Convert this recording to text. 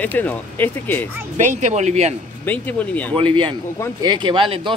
Este no, ¿este qué es? 20 bolivianos. 20 bolivianos. Bolivianos. ¿Cuánto? Es que vale 2.